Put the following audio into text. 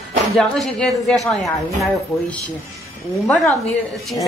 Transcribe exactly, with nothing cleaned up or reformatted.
两个小孩都在上牙，人家要和一起。我们这没金。